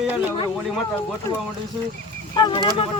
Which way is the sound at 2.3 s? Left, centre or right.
Centre.